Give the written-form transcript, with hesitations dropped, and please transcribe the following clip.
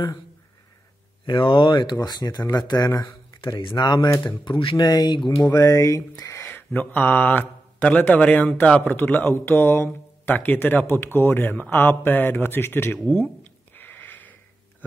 Jo, je to vlastně tenhle ten, který známe, ten pružnej, gumovej. No a tahle varianta pro tohle auto tak je teda pod kódem AP24U.